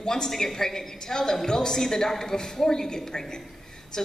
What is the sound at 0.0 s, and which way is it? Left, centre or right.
A woman's voice, centre.